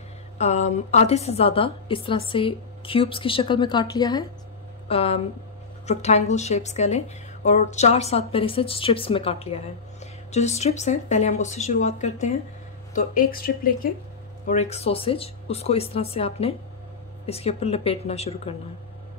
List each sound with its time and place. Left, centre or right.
0.4 s a woman's voice: left